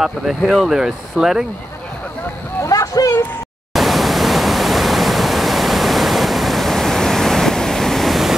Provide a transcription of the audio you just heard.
Top of the hill, there is sledding.